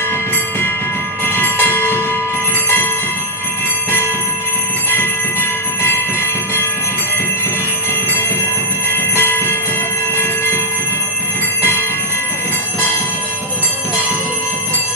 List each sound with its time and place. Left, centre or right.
1.4 s train: left
9.1 s train: left
10.1 s a sound: left